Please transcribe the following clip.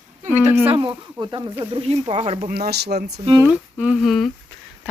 Ну і так само отам за другим пагорбом наш Ланцендорф. Угу.